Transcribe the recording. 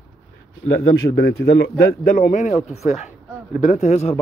لا ده مش البناتي، ده العماني أو التفاحي. البناتي هيظهر.